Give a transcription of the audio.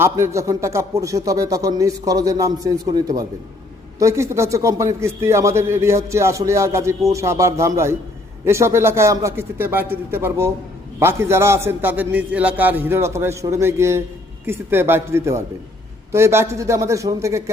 আপনার যখন টাকা পরিশোধ হবে তখন নিজ খরচের নাম চেঞ্জ করে নিতে পারবেন। তো এই কিস্তিটা হচ্ছে কোম্পানির কিস্তি। আমাদের এরিয়া হচ্ছে আশুলিয়া, গাজীপুর, সাভার, ধামরাই, এসব এলাকায় আমরা কিস্তিতে বাইকটি দিতে পারবো। বাকি যারা আছেন তাদের নিজ এলাকার হিরোর অথরাইজ শোরুমে গিয়ে কিস্তিতে বাইকটি দিতে পারবেন। তো এই বাইকটি যদি আমাদের শোরুম থেকে